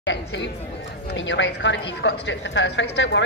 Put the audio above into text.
Get to in your race card. If you forgot to do it for the first race, don't worry.